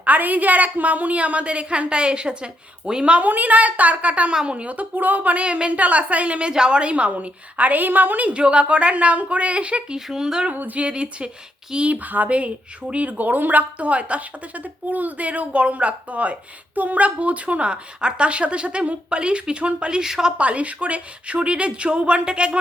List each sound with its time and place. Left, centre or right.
0.0 s speech: right
3.2 s speech: right
5.4 s speech: right
6.4 s speech: right
8.3 s speech: right
9.9 s speech: centre
10.5 s a woman's voice: right
10.8 s a woman's voice: right
11.9 s a woman's voice: right
20.0 s speech: centre
20.4 s a woman's voice: right